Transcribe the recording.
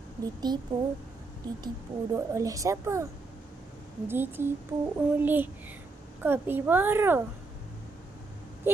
Ditipu? Ditipu oleh siapa? Ditipu oleh kapibara.